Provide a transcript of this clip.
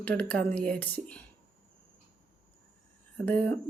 എടുക്കാമെന്ന് വിചാരിച്ച്. അത്.